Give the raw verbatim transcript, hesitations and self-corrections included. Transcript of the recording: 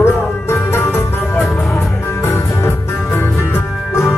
Run.